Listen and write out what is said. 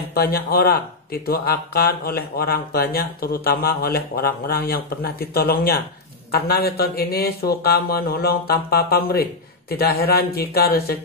Banyak orang, didoakan oleh orang banyak, terutama oleh orang-orang yang pernah ditolongnya. Karena weton ini suka menolong tanpa pamrih. Tidak heran jika rezeki.